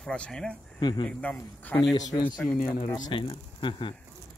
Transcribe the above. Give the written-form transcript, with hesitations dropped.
छैन एकदम। कुनै स्टुडेन्ट्स युनियनहरू छैन।